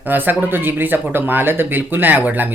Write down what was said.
असा कुठं तो जिबलीचा फोटो मला तर बिलकुल नाही आवडला.